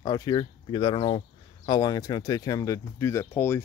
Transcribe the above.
out here because I don't know how long it's going to take him to do that pulley.